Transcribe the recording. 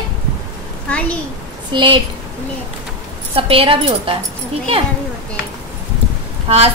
थाली। स्लेट। सपेरा भी होता है, ठीक है। हाथ।